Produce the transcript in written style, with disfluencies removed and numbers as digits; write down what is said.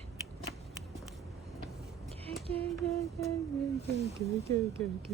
Gel gel gel gel gel gel gel gel gel.